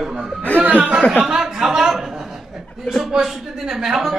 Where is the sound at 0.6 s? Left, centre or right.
Right.